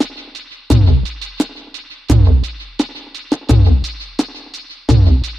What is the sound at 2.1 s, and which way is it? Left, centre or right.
Music, centre.